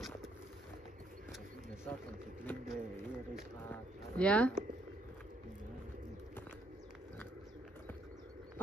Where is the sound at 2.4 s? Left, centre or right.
Centre.